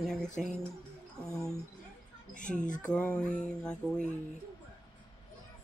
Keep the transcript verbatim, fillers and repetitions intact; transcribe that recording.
And everything. Um, she's growing like a weed.